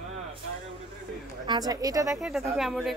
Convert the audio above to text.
আচ্ছা, এটা দেখেন, এটা থাকবে এমব্রয়ডারি।